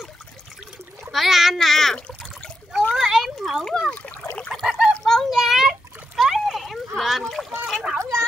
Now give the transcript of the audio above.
Tới anh nè. Ừ, em thử. Con ra. Tới thì em thử. Lên. Em thử.